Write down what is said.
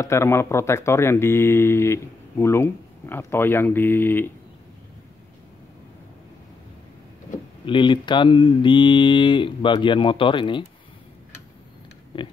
Thermal protector yang digulung atau yang dililitkan di bagian motor ini.